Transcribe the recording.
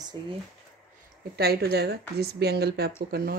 ये टाइट हो जाएगा, जिस भी एंगल पे आपको करना हो।